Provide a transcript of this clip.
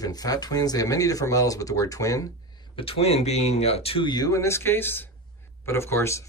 Even Fat Twins, they have many different models with the word twin. The twin being 2U in this case, but of course,